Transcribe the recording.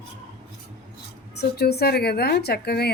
So చూసారు కదా చక్కగా.